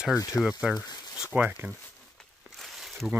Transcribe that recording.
Heard two up there squawking. So we're going